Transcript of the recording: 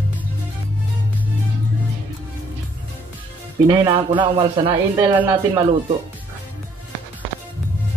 Pinahinaan ko na, umalsa na. Hintayin lang natin maluto.